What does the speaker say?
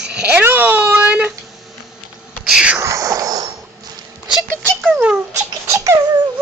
Head on! Chicka chicka chicka chicka.